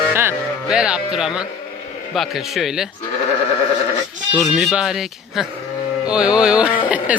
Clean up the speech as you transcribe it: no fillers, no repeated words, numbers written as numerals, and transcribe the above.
Heh, ver Abdurrahman. Bakın şöyle. Dur mübarek. Heh. Oy oy oy.